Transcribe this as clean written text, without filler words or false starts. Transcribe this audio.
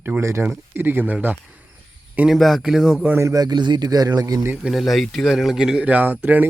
അടിപൊളിയായിട്ടാണ് ഇരിക്കുന്നത് കേട്ടോ. ഇനി ബാക്കിൽ നോക്കുകയാണെങ്കിൽ ബാക്കിൽ സീറ്റ് കാര്യങ്ങളൊക്കെ ഉണ്ട്. പിന്നെ ലൈറ്റ് കാര്യങ്ങളൊക്കെ ഉണ്ട്. രാത്രിയാണ്.